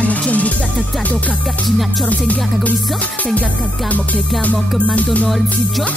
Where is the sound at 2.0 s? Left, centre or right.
Left.